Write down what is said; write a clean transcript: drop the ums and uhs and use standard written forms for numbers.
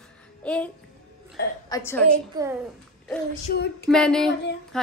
एक अच्छा एक शूट मैंने।